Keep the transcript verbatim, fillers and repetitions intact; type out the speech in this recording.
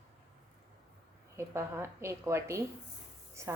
हे पहा, एक वाटी.